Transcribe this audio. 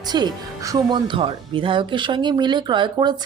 সুমন ধর। বিধায়কের সঙ্গে মিলে ক্রয় করেছে।